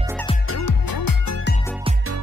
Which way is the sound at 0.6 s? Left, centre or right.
Left.